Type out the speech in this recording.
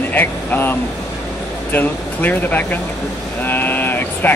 Clear the background, extract.